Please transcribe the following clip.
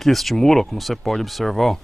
Que estimula, como você pode observar, ó,